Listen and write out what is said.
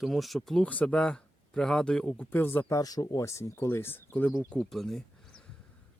Тому що плуг себе, пригадую, окупив за першу осінь колись, коли був куплений.